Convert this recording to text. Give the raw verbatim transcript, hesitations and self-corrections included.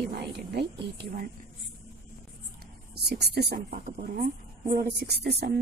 Divided by eighty one. Sixth sum பார்க்க போகிறோம். உங்களோட சிக்ஸ்த்து சம்.